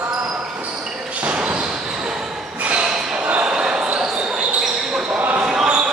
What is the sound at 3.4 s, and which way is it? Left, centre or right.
Basketball bounce, right.